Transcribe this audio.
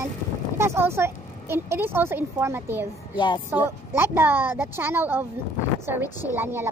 It is also informative. Yes. So like the channel of Sir Richie Lania.